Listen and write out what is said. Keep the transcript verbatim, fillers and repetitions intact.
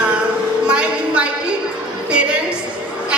My invited parents.